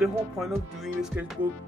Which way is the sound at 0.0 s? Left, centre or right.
Centre.